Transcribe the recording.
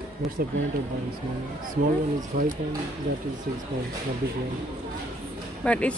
What's the point of buying small one? Small one is £5, that is £6, the big one. But it's